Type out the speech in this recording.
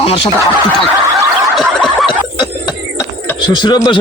আমার সাথে হাঁটতে থাক। শ্বশুর আব্বা।